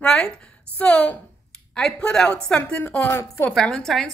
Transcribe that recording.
Right? So I put out something on for Valentine's.